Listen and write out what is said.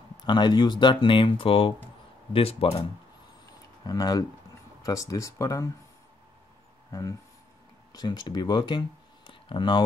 And I'll use that name for this button, and I'll press this button, and seems to be working. And now